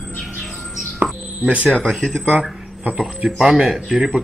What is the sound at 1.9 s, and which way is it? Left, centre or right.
Speech, centre.